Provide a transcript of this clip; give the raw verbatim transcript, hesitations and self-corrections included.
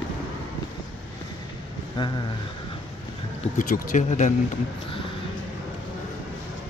Ah, Tugu Jogja dan.